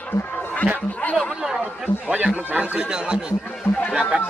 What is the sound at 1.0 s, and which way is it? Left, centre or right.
Speech, left.